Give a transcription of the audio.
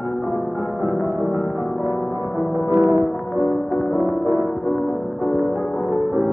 (no speech)